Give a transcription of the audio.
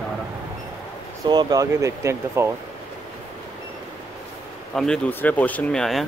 आ रहा। सो अब आगे देखते हैं एक दफ़ा और। हम ये दूसरे पोर्शन में आए हैं।